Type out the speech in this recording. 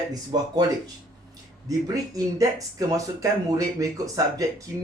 Di sebuah kolej. Diberi indeks kemasukan murid mengikut subjek kimia.